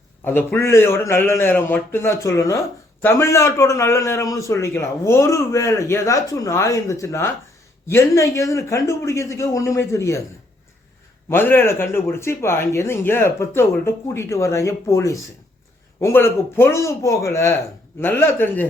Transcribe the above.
அந்த பிள்ளையோட நல்ல நேரம் மட்டும்தான் சொல்லணும். தமிழ்நாட்டோட நல்ல நேரம்னு சொல்லிக்கலாம். ஒரு வேளை ஏதாச்சும் ஒன்று ஆயிருந்துச்சுன்னா என்ன ஏதுன்னு கண்டுபிடிக்கிறதுக்கே ஒன்றுமே தெரியாது. மதுரையில் கண்டுபிடிச்சி இப்போ அங்கேருந்து இங்கே பெற்றவங்கள்ட்ட கூட்டிகிட்டு வர்றாங்க போலீஸ். உங்களுக்கு பொழுது போகலை, நல்லா தெரிஞ்சு.